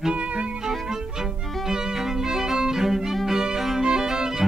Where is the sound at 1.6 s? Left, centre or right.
Centre.